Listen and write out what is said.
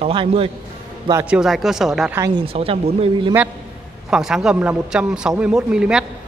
620 và chiều dài cơ sở đạt 2640 mm. Khoảng sáng gầm là 161 mm.